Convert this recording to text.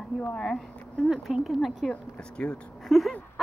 You are. Isn't it pink? Isn't that cute? It's cute.